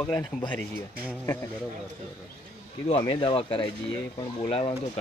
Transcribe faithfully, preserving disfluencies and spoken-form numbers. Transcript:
પકડે ને બારી ગયો. બરોબર બરોબર. કીધું અમે દવા કરાવી દઈએ, પણ બોલાવવાનું તો.